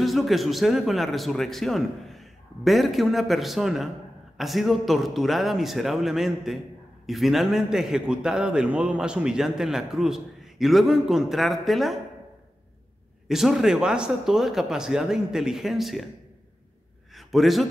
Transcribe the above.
Es lo que sucede con la resurrección. Ver que una persona ha sido torturada miserablemente y finalmente ejecutada del modo más humillante en la cruz, y luego encontrártela, eso rebasa toda capacidad de inteligencia. Por eso